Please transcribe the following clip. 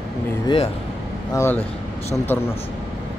Ni idea. Ah, vale, son tornos.